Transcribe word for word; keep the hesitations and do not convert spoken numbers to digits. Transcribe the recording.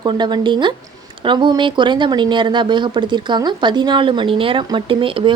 கொண்ட வண்டிங்க. ரொம்பவுமே குறைந்த மணி நேரம் தான் உபயோகப்படுத்தியிருக்காங்க. பதினாலு மணி நேரம் மட்டுமே உபயோக.